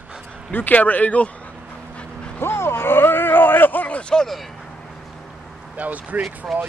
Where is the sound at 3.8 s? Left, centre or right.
Left.